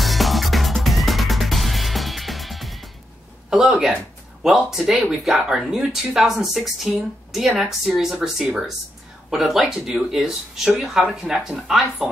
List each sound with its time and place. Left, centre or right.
0.0 s music: centre
3.4 s speech: centre